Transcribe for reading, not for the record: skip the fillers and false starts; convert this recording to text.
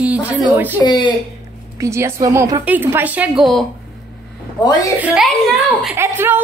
De noite. O quê? Pedir a sua mão pro... Eita, o pai chegou. Oi, É não! É troll.